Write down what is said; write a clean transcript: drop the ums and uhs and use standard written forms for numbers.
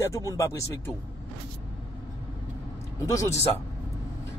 Tèt ou moun pap respekte w. M toujou di sa.